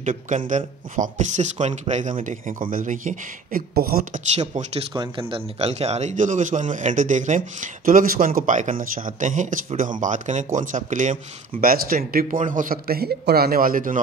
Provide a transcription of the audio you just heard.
Dip के अंदर वापस से इस कॉइन की प्राइस हमें देखने को मिल रही है। एक बहुत अच्छी अपॉर्चुनिटी इस कॉइन के अंदर निकल के आ रही है। जो लोग इस कॉइन में एंट्री देख रहे हैं, जो लोग इस कॉइन को बाय करना चाहते हैं, इस वीडियो हम बात करें कौन सा आपके लिए best entry point हो सकते हैं और आने वाले दिनों।